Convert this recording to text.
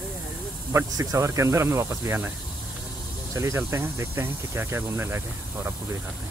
But 6 our के अंदर हमें वापस भी आना है। चलिए चलते हैं, देखते हैं कि क्या क्या घूमने लायक है और आपको भी दिखाते हैं।